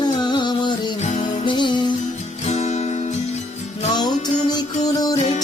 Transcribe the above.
আমার মনে, নও তুমি কোনো।